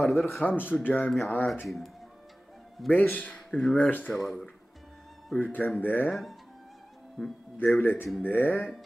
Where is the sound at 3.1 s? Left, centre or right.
Left.